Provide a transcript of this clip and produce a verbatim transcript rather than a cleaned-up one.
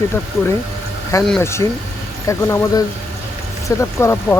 Set up করে hand machine এখন আমাদের সেট আপ করার পর।